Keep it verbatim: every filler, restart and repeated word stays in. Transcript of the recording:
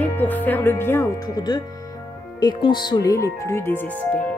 Pour faire le bien autour d'eux et consoler les plus désespérés.